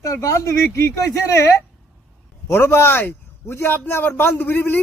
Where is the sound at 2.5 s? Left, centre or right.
Left.